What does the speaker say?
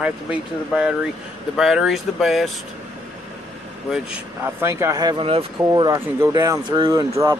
Have to be to the battery. The battery's the best, which I think I have enough cord I can go down through and drop.